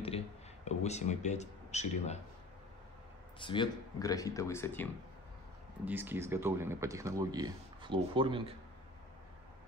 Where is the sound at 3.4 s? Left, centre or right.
Centre.